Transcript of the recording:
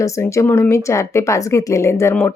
लसूणचे, म्हणून मी 4 ते 5 घेतलेले. जर मोठे